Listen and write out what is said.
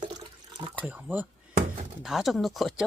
넣고요. 뭐 나중 넣고 어쩌.